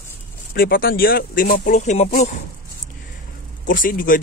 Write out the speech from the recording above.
Pelipatan dia 50-50. Kursi juga.